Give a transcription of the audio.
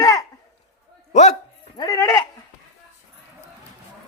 ಹೋಗ್. ನಡಿ ನಡಿ.